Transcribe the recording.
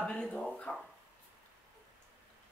Pelle d'oca.